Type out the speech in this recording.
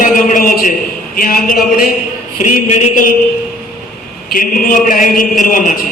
ગામડાઓ છે ત્યાં આગળ આપણે ફ્રી મેડિકલ કેમ્પનું આપણે આયોજન કરવાના છે.